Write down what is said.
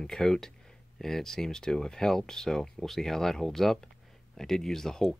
Coat, and it seems to have helped, so we'll see how that holds up. I did use the whole